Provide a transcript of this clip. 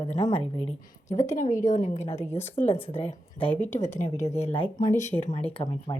ಅದನ್ನು ಮರಿಬೇಡಿ. ಇವತ್ತಿನ ವೀಡಿಯೋ ನಿಮಗೇನಾದರೂ ಯೂಸ್ಫುಲ್ ಅನಿಸಿದ್ರೆ ದಯವಿಟ್ಟು ಇವತ್ತಿನ ವೀಡಿಯೋಗೆ ಲೈಕ್ ಮಾಡಿ, ಶೇರ್ ಮಾಡಿ, ಕಮೆಂಟ್ ಮಾಡಿ.